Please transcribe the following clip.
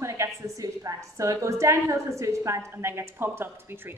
When it gets to the sewage plant. So it goes downhill to the sewage plant and then gets pumped up to be treated.